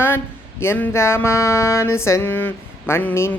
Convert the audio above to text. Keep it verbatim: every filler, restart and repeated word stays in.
M Ramanujan மண்ணின்.